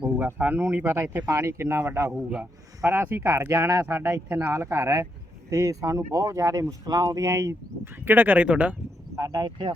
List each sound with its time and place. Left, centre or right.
0.2 s speech: right
3.9 s speech: right
4.5 s speech: right
7.9 s speech: right
9.1 s speech: right